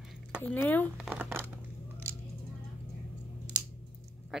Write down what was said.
Okay, now. Right.